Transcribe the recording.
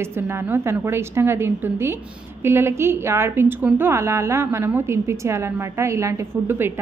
చేస్తున్నాను. తను కూడా ఇష్టంగా తింటుంది. పిల్లలకి ఆడిపించుకుంటూ అలా అలా మనము తినిపించేయాలన్నమాట. ఇలాంటి ఫుడ్ పెట్టాలి.